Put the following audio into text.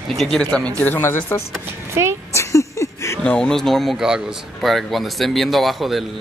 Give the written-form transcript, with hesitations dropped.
¿Y qué quieres también? ¿Quieres unas de estas? Sí. No, unos normal goggles, para que cuando estén viendo abajo del